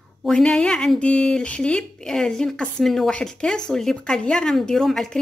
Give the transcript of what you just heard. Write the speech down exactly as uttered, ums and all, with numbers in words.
وهنايا عندي الحليب اللي نقص منه واحد الكاس، واللي بقى ليا غنديرو مع الكريم.